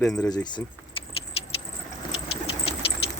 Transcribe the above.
Değerlendireceksin.